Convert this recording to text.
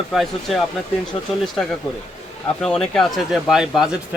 Price হচ্ছে আপনার 340 টাকা করে। আপনার অনেকে আছে যে বাই বাজেট।